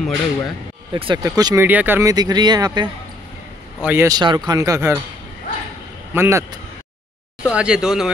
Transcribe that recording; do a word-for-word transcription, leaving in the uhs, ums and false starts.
Murder हुआ है। देख सकते हैं कुछ मीडिया कर्मी दिख रही है यहाँ पे। और ये शाहरुख खान का घर मन्नत। तो आज ये दो नवंबर।